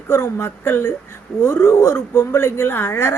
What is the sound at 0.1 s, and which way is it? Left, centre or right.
Speech, left.